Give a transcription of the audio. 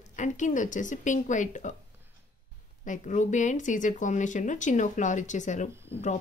And కింద వచ్చేసి pink white like ruby and CZ కాంబినేషన్లో చిన్న ఫ్లవర్ ఇచ్చేసారు డ్రాప్.